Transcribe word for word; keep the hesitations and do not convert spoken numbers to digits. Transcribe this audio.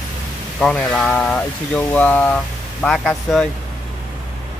Con này là Isuzu ba ca xê.